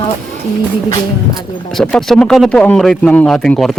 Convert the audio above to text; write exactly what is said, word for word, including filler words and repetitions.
Ibibigay yung ating Sa, so magkano po ang rate ng ating kwarto?